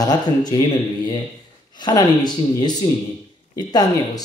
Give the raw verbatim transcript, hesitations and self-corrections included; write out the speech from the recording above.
나 같은 죄인을 위해 하나님이신 예수님이 이 땅에 오신.